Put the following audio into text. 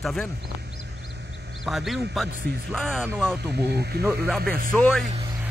Tá vendo? Padrinho Padre Cícero, lá no Alto Morro. Que nos abençoe.